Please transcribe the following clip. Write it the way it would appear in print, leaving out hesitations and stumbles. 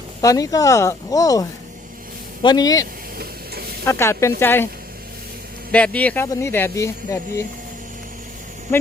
ตอนนี้ก็ โอ้ วันนี้ อากาศเป็นใจ แดดดีครับ วันนี้แดดดี แดดดี